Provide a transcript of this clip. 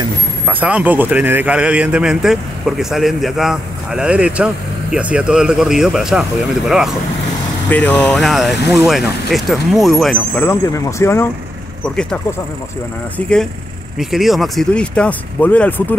Pasaban pocos trenes de carga, evidentemente, porque salen de acá a la derecha y hacía todo el recorrido para allá, obviamente por abajo. Pero nada, es muy bueno, esto es muy bueno. Perdón que me emociono, porque estas cosas me emocionan. Así que, mis queridos maxituristas, Volver al Futuro.